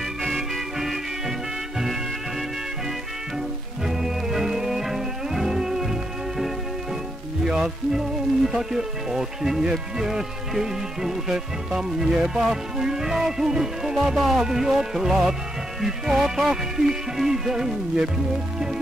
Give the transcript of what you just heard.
Ja znam takie oczy niebieskie i duże, tam nieba swój lazur składały od lat i w oczach tych widzę niebieskie.